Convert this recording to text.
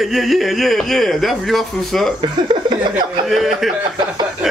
Yeah. That's what's up. Yeah.